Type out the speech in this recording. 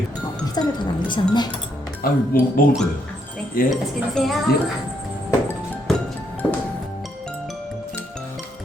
피자를 다 남기셨네. 아니, 먹을 거예요. 네. 예. 맛있게 드세요. 예.